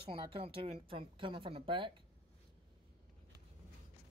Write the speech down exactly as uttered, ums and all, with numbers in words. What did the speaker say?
When I come to and from coming from the back.